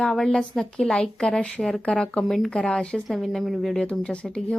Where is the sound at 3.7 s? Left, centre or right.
Left.